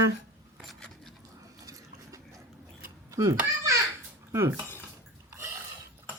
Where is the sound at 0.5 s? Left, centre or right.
Centre.